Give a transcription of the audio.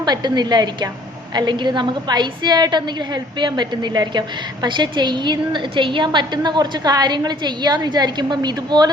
പറ്റുന്നില്ലായിരിക്കാം, അല്ലെങ്കിൽ നമുക്ക് പൈസയായിട്ട് എന്തെങ്കിലും ഹെൽപ്പ് ചെയ്യാൻ പറ്റുന്നില്ലായിരിക്കാം. പക്ഷേ ചെയ്യാൻ പറ്റുന്ന കുറച്ച് കാര്യങ്ങൾ ചെയ്യാമെന്ന് വിചാരിക്കുമ്പം ഇതുപോലെ.